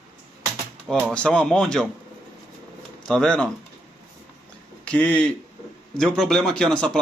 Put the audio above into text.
Ó, essa é uma Mondial. Tá vendo, ó? Que deu problema aqui, ó, nessa placa.